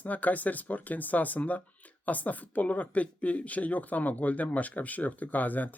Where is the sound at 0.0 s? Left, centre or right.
Left.